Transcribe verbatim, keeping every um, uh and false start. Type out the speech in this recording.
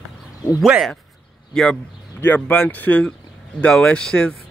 With your, your bunch of delicious.